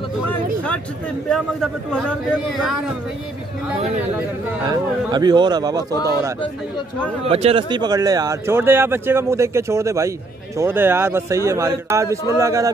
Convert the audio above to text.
अभी हो रहा है बाबा, सौदा हो रहा है। बच्चे रस्ती पकड़ ले यार, छोड़ दे यार, बच्चे का मुंह देख के छोड़ दे भाई, छोड़ दे यार, बस सही है मार्केट यार। बिस्मिल्लाह कर।